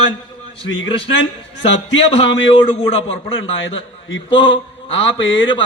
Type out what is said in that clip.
ശ്രീകൃഷ്ണൻ സത്യഭാമയോടുകൂടെ പുറപ്പെടുണ്ടായത്. ഇപ്പോ ആ പേര്.